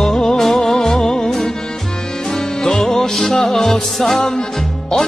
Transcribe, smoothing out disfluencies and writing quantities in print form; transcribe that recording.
Došao sam.